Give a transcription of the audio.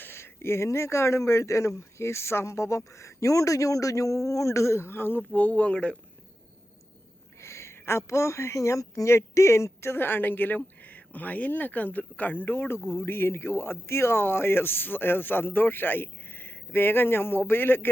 എന്നെ കാണുമ്പോഴത്തേനും ഈ സംഭവം ഞൂണ്ട് ഞൂണ്ട് ഞൂണ്ട് അങ്ങ് പോവും അങ്ങോട്ട്. അപ്പോൾ ഞാൻ ഞെട്ടി എനിച്ചതാണെങ്കിലും മയിലിനെ കണ്ടോടുകൂടി എനിക്ക് അതിയായ സന്തോഷമായി. വേഗം ഞാൻ മൊബൈലൊക്കെ.